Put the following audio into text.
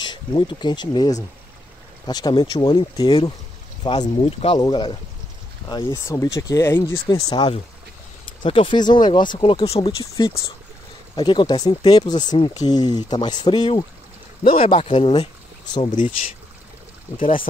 Muito quente mesmo. Praticamente o ano inteiro faz muito calor, galera. Aí esse sombrite aqui é indispensável. Só que eu fiz um negócio, eu coloquei o sombrite fixo. Aí o que acontece? Em tempos assim que tá mais frio, não é bacana, né? Sombrite. Interessante.